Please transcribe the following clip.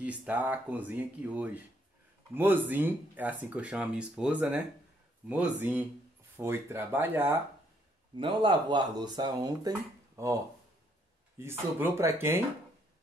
Está a cozinha aqui hoje. Mozinho, é assim que eu chamo a minha esposa, né? Mozinho foi trabalhar, não lavou a louça ontem, ó. E sobrou pra quem?